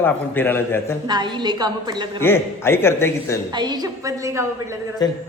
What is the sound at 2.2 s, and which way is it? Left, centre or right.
A man's voice, centre.